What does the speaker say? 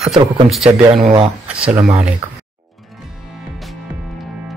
أترككم تتابعون والسلام عليكم.